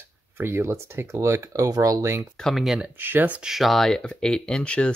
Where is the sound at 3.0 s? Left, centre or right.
Right.